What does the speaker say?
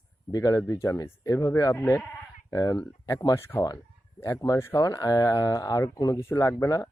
বিকালে 2 চামচ। এভাবে আপনি 1 মাস খাওয়ান, 1 মাস খাওয়ান, আর কোনো কিছু লাগবে না।